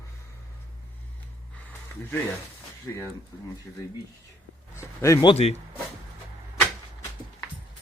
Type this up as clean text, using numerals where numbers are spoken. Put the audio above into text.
Żyję, żyję, mi się zajebiście. Ej, młody!